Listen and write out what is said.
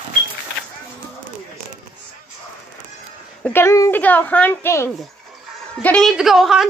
We're gonna need to go hunting. We're gonna need to go hunting.